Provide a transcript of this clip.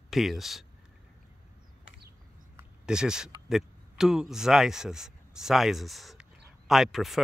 Pears. This is the two sizes I prefer.